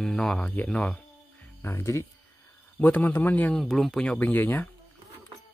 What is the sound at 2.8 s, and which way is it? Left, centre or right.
Speech, left.